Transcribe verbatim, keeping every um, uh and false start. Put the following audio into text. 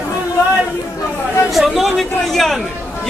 Шановні краяни,